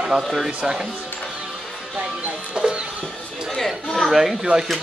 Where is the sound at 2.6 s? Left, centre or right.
Right.